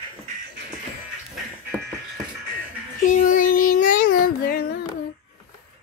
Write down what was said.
Lover, lover.